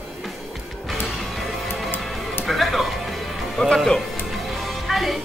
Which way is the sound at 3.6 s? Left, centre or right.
Left.